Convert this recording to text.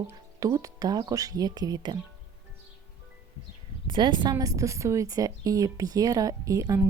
Тут також є квіти. Це саме стосується і П'єра, і